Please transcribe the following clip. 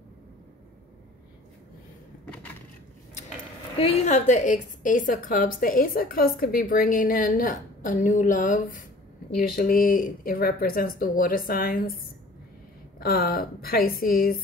Here you have the Ace of Cups. The Ace of Cups could be bringing in a new love. Usually it represents the water signs, Pisces,